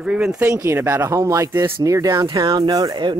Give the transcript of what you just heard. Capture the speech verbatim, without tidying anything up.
If you're even thinking about a home like this near downtown, no,